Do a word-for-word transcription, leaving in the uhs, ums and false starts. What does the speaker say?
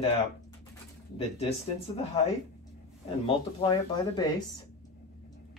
Out the distance of the height and multiply it by the base.